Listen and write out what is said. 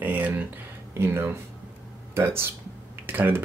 And, you know, that's kind of the